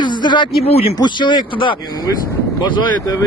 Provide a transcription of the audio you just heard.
Ждать не будем, пусть человек тогда. Ні, ну ви ж бажаєте ви.